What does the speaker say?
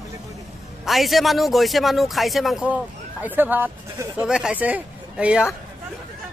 আহিছে মানুহ, গৈছে মানুহ, খাইছে মাংস, খাইছে ভাত, চবে খাইছে। এয়া।